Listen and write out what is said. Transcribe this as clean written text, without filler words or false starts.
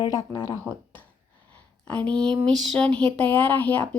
टाकणार आहोत आणि मिश्रण हे तयार आहे आपलं.